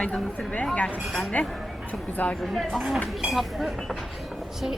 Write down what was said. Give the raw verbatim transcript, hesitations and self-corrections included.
Aydınlatır ve gerçekten de çok güzel görünüyor. Aa, bu kitaplı şey.